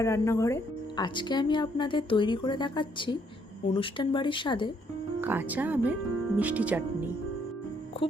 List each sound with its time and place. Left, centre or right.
0.0 s speech: centre
5.2 s speech: centre